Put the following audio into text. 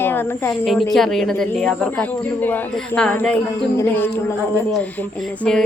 പറഞ്ഞ് കരഞ്ഞുകൊണ്ടേയിരിക്കും. എനിക്കറിയണതല്ലേ അവർക്ക്. കൊണ്ടുപോവുക, അതൊക്കെയാണ് നൈറ്റും ഡേയും അങ്ങനെയായിരിക്കും. എന്നെ.